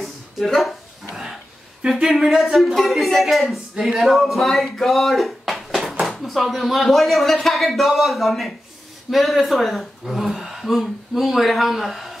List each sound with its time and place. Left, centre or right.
0.0 s a sound: centre
1.8 s speech: centre
2.0 s speech: centre